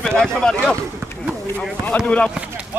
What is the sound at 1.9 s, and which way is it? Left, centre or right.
Speech, left.